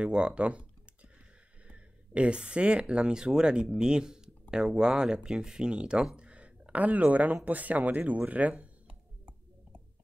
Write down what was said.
Vuoto, e se la misura di B è uguale a più infinito, allora non possiamo dedurre.